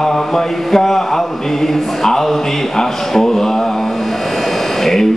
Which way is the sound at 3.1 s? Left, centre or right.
Centre.